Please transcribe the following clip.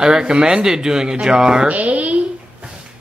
I recommended doing a jar. A.